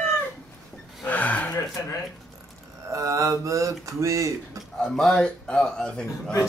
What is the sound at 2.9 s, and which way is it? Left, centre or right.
Mantra, right.